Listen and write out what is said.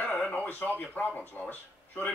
Doesn't always solve your problems, Lois. Sure.